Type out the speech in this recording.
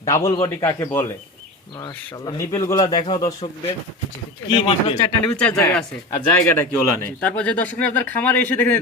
Double body কাকে বলে। মাশাআল্লাহ। নিপেল গুলা দেখাও দর্শকদের, কি নিপেল, চারটা নিপেল চার জায়গায় আছে। আর জায়গাটা কি ওলানে। তারপর যে দর্শক আপনার খামারে এসে দেখে।